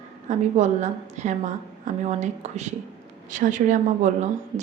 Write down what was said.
আমি বললাম, হ্যাঁ মা, আমি অনেক খুশি। শাশুড়ি আম্মা বলল,